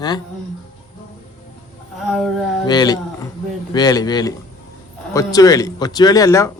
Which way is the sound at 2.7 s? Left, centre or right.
Centre.